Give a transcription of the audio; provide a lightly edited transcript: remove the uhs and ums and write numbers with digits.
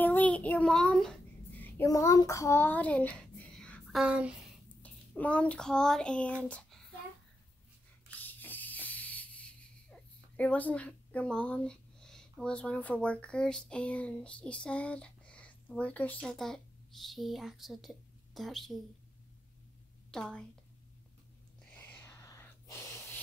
Really, your mom called and yeah. It wasn't your mom. It was one of her workers, and she said, the worker said that she died.